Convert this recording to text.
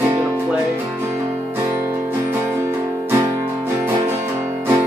You're going to play.